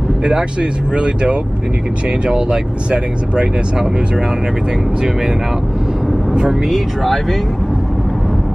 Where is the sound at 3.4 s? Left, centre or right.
Centre.